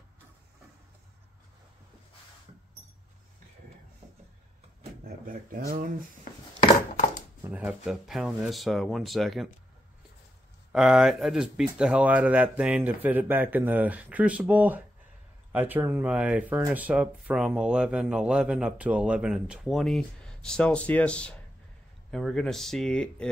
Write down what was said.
Okay, that back down. I'm gonna have to pound this 1 second. All right, I just beat the hell out of that thing to fit it back in the crucible. I turned my furnace up from 1111 up to 1120 Celsius, and we're gonna see